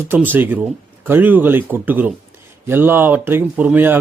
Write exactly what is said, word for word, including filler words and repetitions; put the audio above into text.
சுத்தம் செய்கிறோம், கழிவுகளை கொட்டுகிறோம். எல்லாவற்றையும் பொறுமையாக.